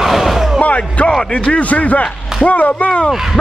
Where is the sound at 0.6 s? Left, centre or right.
Left.